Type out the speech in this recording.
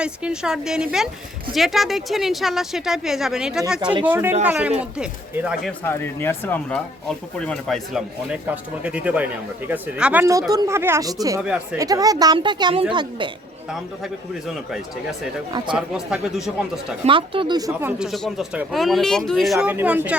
Screenshot দিয়ে নেবেন, যেটা দেখছেন ইনশাল্লাহ সেটাই পেয়ে যাবেন। এটা থাকছে গোল্ডেন কালারের মধ্যে। এর আগে নিয়ে আসছিলাম আমরা, অল্প পরিমাণে পাইছিলাম, অনেক কাস্টমারকে দিতে পারিনি আমরা, ঠিক আছে? আবার নতুন ভাবে আসছে। নতুন ভাবে আসছে। এটা ভাই দামটা কেমন থাকবে? দামটা থাকবে খুব রিজনেবল প্রাইস, ঠিক আছে? এটা পার গজ থাকবে 250 টাকা। মাত্র 250। 250 টাকা। অনলি 250।